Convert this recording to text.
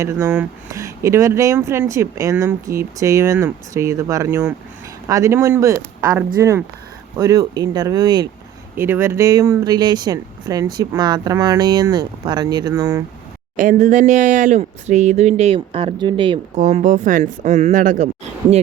ഇരുവരുടെയും ഫ്രണ്ട്ഷിപ്പ് എന്നും കീപ് ചെയ്യുമെന്നും ശ്രീതു പറഞ്ഞു. അതിനു മുൻപ് അർജുനും ഒരു ഇന്റർവ്യൂവിൽ ഇരുവരുടെയും റിലേഷൻ ഫ്രണ്ട്ഷിപ്പ് മാത്രമാണ് എന്ന് പറഞ്ഞിരുന്നു. എന്തു തന്നെയായാലും ശ്രീതുവിന്റെയും അർജുന്റെയും കോംബോ ഫാൻസ് ഒന്നടങ്കം.